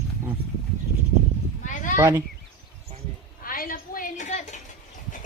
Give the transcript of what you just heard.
पाणी. आईला पोहे.